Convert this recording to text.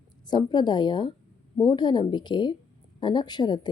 ಸಂಪ್ರದಾಯ, ಮೂಢನಂಬಿಕೆ, ಅನಕ್ಷರತೆ.